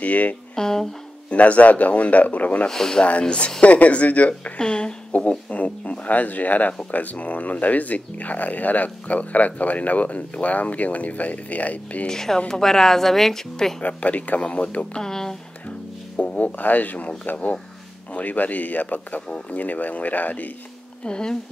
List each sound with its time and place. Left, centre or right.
0.0 s speech: left
0.6 s a woman's voice: centre
1.3 s speech: left
2.7 s a woman's voice: centre
3.0 s speech: left
4.6 s speech: left
5.1 s speech: left
12.1 s a woman's voice: centre
13.8 s speech: left
15.0 s speech: centre
16.2 s music: left
16.5 s speech: left
21.0 s speech: left